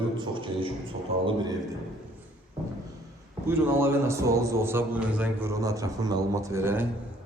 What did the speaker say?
Çox geniş, üç otaqlı bir evdir. Buyurun, əlavə nə sualınız olsa, buyurun zəng vurun, ətraflı məlumat verək.